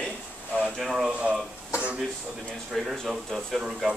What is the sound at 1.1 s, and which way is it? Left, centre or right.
Speech, right.